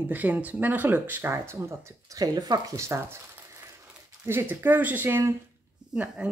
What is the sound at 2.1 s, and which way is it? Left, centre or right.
Speech, right.